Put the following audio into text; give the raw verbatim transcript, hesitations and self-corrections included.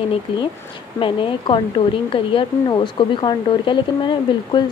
देने के लिए मैंने कॉन्टोरिंग करी है, अपनी नोज़ को भी कॉन्टोर किया, लेकिन मैंने बिल्कुल।